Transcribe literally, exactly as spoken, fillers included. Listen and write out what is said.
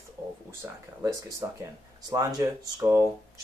Of Osaka. Let's get stuck in. Slàinte, Skål.